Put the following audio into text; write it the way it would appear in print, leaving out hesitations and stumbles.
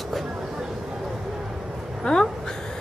Huh?